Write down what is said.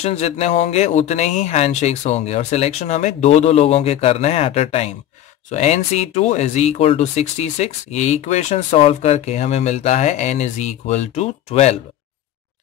जितने होंगे उतने ही हैंडशेक्स होंगे और सिलेक्शन हमें दो दो लोगों के करने हैं at a time. So NC2 is equal to 66। ये इक्वेशन सॉल्व करके हमें मिलता है n is equal to 12।